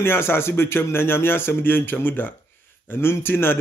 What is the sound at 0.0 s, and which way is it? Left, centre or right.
Speech, left.